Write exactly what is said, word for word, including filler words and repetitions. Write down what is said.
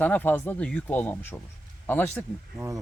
Sana fazla da yük olmamış olur. Anlaştık mı? Anladım.